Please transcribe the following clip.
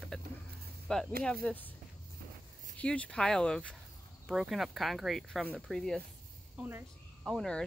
But we have this huge pile of broken up concrete from the previous owners.